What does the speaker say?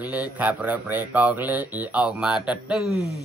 လေခါပြပြကောကလေး အီအောက်မှာတတူ